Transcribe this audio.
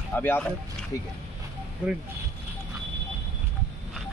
अभी आप ठीक है। ग्रीन।